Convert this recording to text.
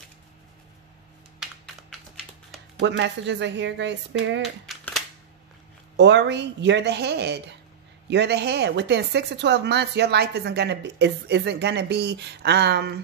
What messages are here, Great Spirit? Ori, you're the head. You're the head. Within 6 to 12 months, your life isn't gonna be.